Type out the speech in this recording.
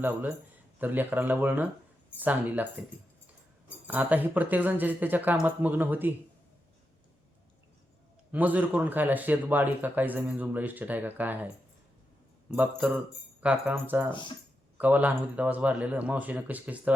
लावलं तर लेकरांना वळणं चांगली लागते ती. आता ही प्रत्येकजण ज्याच्या त्याच्या कामात मग्न होती, मजुरी करून खायला, शेतबाडी का काही जमीन जुमला इस्टेट आहे का काय आहे. बाप तर काका आमचा कवा लहान होती तेव्हाच वारलेलं. मावशीनं कशी कशी तळ.